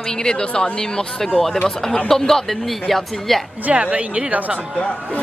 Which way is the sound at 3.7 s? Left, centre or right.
Right.